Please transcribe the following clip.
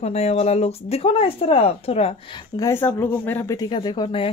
नया वाला लुक्स देखो ना इस तरह थोड़ा। गाइस, आप लोगों मेरा बेटी का देखो नया।